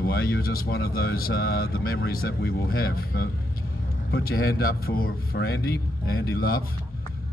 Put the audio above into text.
Way, you're just one of those, the memories that we will have. Put your hand up for Andy, Andy Love.